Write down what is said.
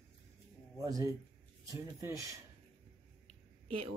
Was it tuna fish? It